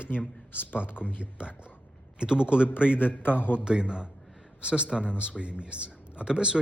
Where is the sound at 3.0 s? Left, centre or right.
Left.